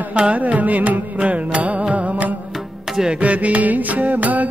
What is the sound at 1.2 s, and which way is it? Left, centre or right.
Music, right.